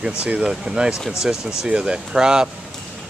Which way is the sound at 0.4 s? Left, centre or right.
Centre.